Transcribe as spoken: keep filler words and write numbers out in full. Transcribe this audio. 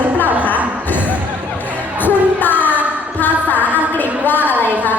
หรือเปล่าคะ คุณตาภาษาอังกฤษว่าอะไรคะ?